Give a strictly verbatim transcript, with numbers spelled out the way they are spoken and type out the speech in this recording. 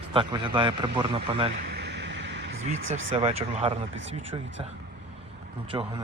Так виглядає приборна панель. Звідси все вечором гарно підсвічується. Нічого не.